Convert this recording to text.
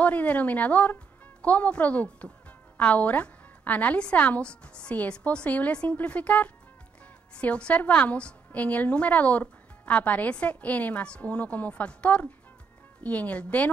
Y denominador como producto. Ahora analizamos si es posible simplificar. Si observamos, en el numerador aparece n más 1 como factor y en el